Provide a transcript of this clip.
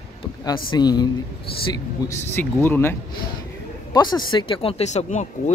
Assim, seguro, né? Possa ser que aconteça alguma coisa.